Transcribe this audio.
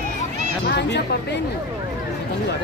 Main siapa, Penny?